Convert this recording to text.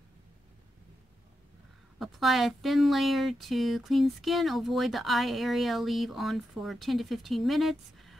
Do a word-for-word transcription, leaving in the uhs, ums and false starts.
Apply a thin layer to clean skin. Avoid the eye area. Leave on for ten to fifteen minutes.